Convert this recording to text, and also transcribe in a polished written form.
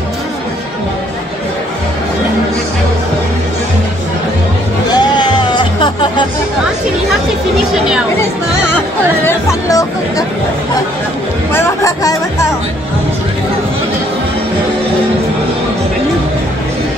Yeah. Auntie, you have to finish it now. Finish mà. Xanh luôn. Quay qua quay qua.